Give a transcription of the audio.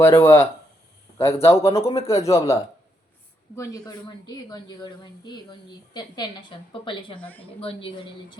अरे वा, काय जाऊ का नको मी जॉबला? गोंजीकडू म्हणती, गोंजीकडू म्हणती, गोंजी त्यांना शंक पप्पाला शंका केले गोंजी गडेले.